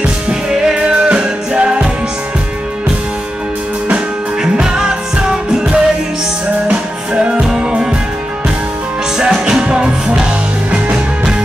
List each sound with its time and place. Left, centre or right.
0.0 s music: centre
4.4 s music: centre
7.2 s music: centre
9.5 s music: centre